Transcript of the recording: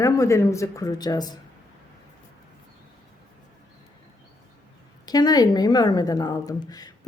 Modelimizi kuracağız. Kenar ilmeğimi örmeden aldım.